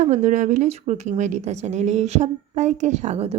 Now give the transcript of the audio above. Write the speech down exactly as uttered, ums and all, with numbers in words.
বন্ধুরা, village cooking by Rita চ্যানেলে সবাইকে স্বাগত।